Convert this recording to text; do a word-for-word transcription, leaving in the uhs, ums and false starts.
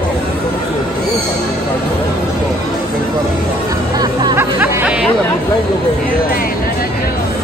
Io mi vengo bene.